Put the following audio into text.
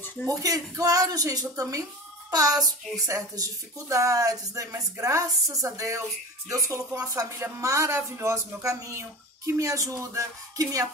Porque, claro, gente, eu também passo por certas dificuldades, né? Mas graças a Deus, Deus colocou uma família maravilhosa no meu caminho, que me ajuda, que me